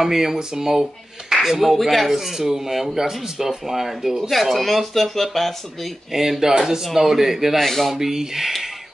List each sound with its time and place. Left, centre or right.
0.0 s a man's voice: centre
1.8 s speech: centre
2.1 s speech: centre
4.3 s speech: centre
6.1 s speech: centre
7.5 s speech: centre
7.9 s speech: centre